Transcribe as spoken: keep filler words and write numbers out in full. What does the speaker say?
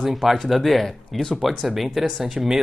Parte da D E. Isso pode ser bem interessante mesmo.